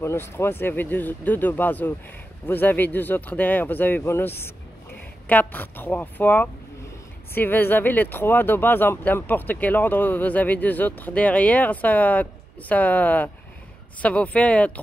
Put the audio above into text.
Bonus 3. Si vous avez deux de base, vous avez deux autres derrière, vous avez bonus 4 3 fois. Si vous avez les trois de base, n'importe quel ordre, vous avez deux autres derrière, ça vous fait.